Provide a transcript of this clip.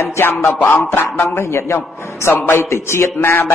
ចាំដល់ព្រះអង្គត្រាស់ដឹងទេញាតិញោម សំបីទៅជាតិណា។